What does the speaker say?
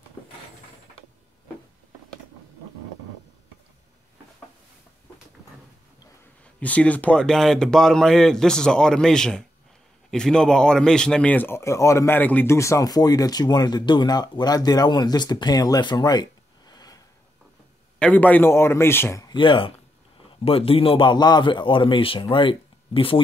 You see this part down at the bottom right here? This is an automation. If you know about automation, that means it automatically do something for you that you wanted to do. Now, what I did, I wanted this to pan left and right. Everybody know automation, yeah. But do you know about live automation, right? Before